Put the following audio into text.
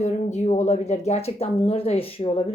diyor olabilir. Gerçekten bunları da yaşıyor olabilir.